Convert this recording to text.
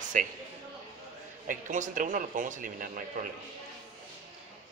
C. Aquí como es entre 1 lo podemos eliminar, no hay problema.